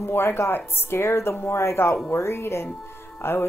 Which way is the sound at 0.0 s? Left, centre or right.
Left.